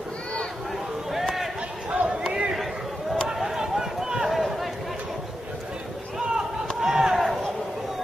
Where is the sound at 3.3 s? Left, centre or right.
Centre.